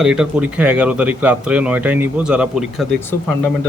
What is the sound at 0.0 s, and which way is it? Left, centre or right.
Speech, centre.